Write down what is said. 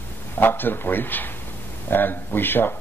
Up to the bridge, and we shoved.